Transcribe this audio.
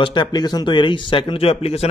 First application तो ये रही, सेकंड जो एप्लीकेशन।